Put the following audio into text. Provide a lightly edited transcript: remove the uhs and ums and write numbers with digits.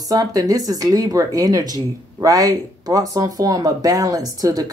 Something, this is Libra energy, right? Brought some form of balance to the